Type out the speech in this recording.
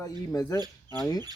ಈ ಮೆಜರ್.